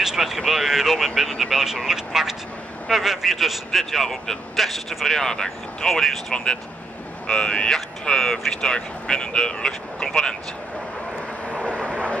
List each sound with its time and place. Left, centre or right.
0.0 s a man's voice: centre
6.3 s speech: left
11.7 s vehicle: centre